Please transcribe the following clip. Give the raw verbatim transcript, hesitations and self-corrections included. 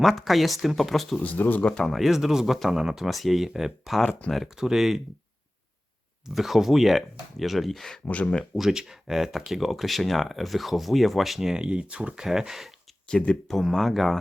Matka jest tym po prostu zdruzgotana. Jest zdruzgotana, natomiast jej partner, który wychowuje, jeżeli możemy użyć takiego określenia, wychowuje właśnie jej córkę, kiedy pomaga.